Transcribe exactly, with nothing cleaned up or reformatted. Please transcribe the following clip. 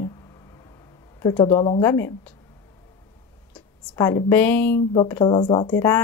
Por todo o alongamento. Espalho bem, vou pelas laterais.